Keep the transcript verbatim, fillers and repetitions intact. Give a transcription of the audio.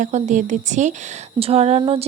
এখন দিয়ে দিচ্ছি ঝরানো।